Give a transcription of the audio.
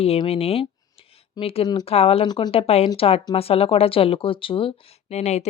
ఏమీని. మీకు కావాలనుకుంటే పైన చాట్ మసాలా కూడా చల్లుకోవచ్చు. నేనైతే.